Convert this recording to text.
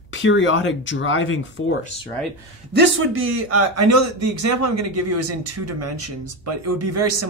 Periodic driving force, right? This would be, I know that the example I'm going to give you is in two dimensions, but it would be very similar.